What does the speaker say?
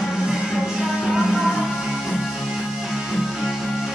(no speech)